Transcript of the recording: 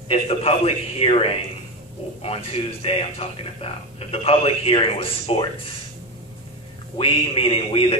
If the public hearing on Tuesday, I'm talking about, if the public hearing was sports, we, meaning we the